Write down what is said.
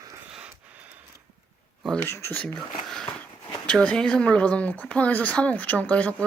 아주 좋습니다. 제가 생일 선물로 받은 건 쿠팡에서 49,000원까지 샀고요.